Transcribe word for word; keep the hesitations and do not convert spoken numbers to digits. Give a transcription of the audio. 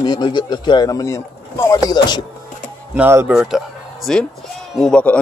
Me, me get the car in my name. Now a dealership in Alberta. See? Move back.